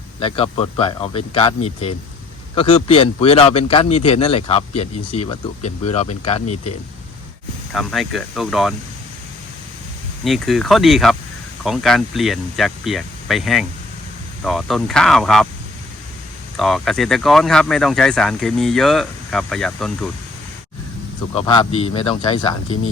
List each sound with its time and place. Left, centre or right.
0.2 s a man's voice: centre
7.7 s speech: centre
10.2 s speech: centre
16.6 s speech: centre
21.3 s a man's voice: centre